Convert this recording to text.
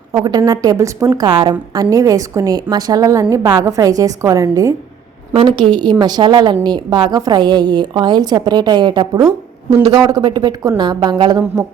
1.5 table spoon కారం అన్నీ వేసుకుని మసాలాలన్నీ బాగా ఫ్రై చేసుకోవాలండి. మనకి ఈ మసాలాలన్నీ బాగా ఫ్రై అయ్యి ఆయిల్ సెపరేట్ అయ్యేటప్పుడు ముందుగా ఉడకబెట్టి పెట్టుకున్న బంగాళదుంప ముక్క.